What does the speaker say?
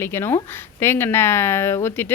தாளிக்கணும். தேங்காய் ஊற்றிட்டு.